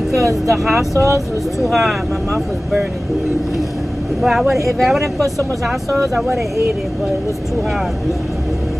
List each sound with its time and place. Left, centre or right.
0.1 s speech: right
1.6 s speech: centre
4.2 s speech: centre